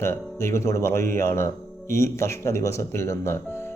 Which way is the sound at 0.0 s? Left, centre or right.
Left.